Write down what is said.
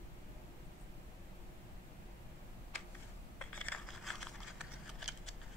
(no speech)